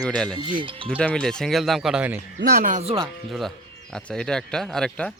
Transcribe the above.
জি। দুটা মিলে সিঙ্গেল দাম কাটা হয়নি? না না, জোড়া। জোড়া। আচ্ছা, এটা একটা, আরেকটা।